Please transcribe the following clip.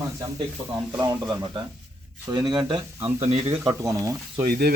మనం చెమట ఎక్కిపోతాం, అంతలా ఉంటుంది అనమాట. సో ఎందుకంటే అంత నీట్గా కట్టుకున్నాము. సో ఇదే.